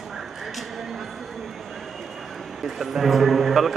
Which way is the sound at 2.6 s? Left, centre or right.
Centre.